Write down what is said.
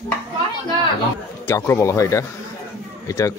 কাঁকড়া বলা হয় এটা। এটা।